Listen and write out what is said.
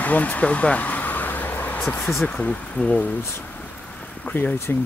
Want to go back to physical walls, creating